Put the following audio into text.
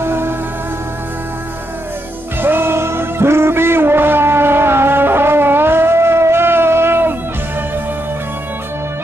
Born to be wild.